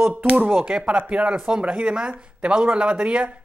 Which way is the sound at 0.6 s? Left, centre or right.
Centre.